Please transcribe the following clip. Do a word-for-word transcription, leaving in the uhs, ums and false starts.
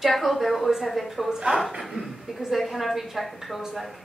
Jackal, they will always have their claws out because they cannot retract the claws like.